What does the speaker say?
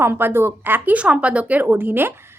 একই সম্পাদকের অধীনে।